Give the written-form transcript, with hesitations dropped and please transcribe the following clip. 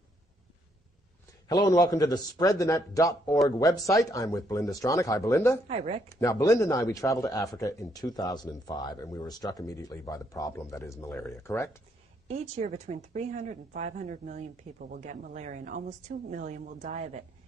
Hello and welcome to the spreadthenet.org website. I'm with Belinda Stronach. Hi, Belinda. Hi, Rick. Now, Belinda and I, we traveled to Africa in 2005, and we were struck immediately by the problem that is malaria, correct? Each year, between 300 and 500 million people will get malaria, and almost 2 million will die of it.